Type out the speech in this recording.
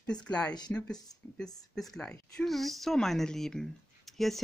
Bis gleich, ne? Bis gleich. Tschüss. So, meine Lieben, hier ist